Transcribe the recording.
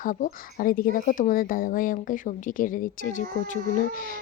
খাবো। আর এদিকে দেখো তোমাদের দাদাভাই আমাকে সবজি কেটে দিচ্ছে, যে কচুগুলো।